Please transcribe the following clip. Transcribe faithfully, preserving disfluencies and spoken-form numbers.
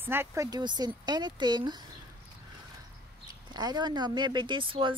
It's not producing anything. I don't know, maybe this was